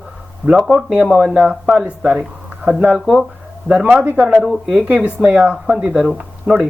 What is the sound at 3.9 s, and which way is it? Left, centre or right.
Speech, right.